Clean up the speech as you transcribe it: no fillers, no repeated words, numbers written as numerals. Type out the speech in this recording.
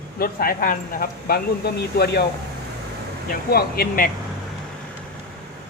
รถสายพานนะครับ บางรุ่นก็มีตัวเดียว อย่างพวก NMAX.